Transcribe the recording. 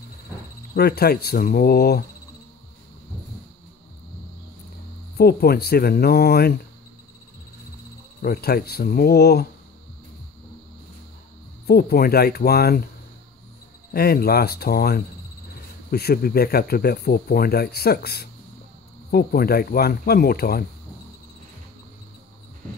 Rotate some more. 4.79. Rotate some more. 4.81. And last time we should be back up to about 4.86. 4.81, one more time.